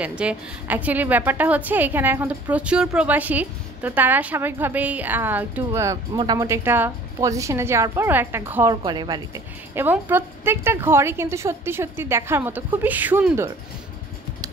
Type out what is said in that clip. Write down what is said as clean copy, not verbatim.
যে অ্যাকচুয়ালি ব্যাপারটা হচ্ছে এখানে এখন তো প্রচুর প্রবাসী, তো তারা স্বাভাবিকভাবেই একটু মোটামুটি একটা পজিশনে যাওয়ার পর ওরা একটা ঘর করে বাড়িতে, এবং প্রত্যেকটা ঘরই কিন্তু সত্যি সত্যি দেখার মতো খুবই সুন্দর।